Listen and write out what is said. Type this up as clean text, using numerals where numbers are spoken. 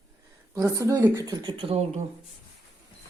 Burası da öyle kütür kütür oldu.